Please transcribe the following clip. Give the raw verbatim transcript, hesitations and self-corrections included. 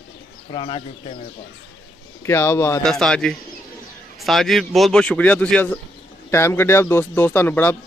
पुराना गिफ्ट है मेरे पास। क्या बात है उस्ताद जी। उस्ताद जी, बहुत बहुत शुक्रिया, तुसी टाइम कड्ढेआ। दोस्त दोस्त ਤੁਹਾਨੂੰ ਬੜਾ।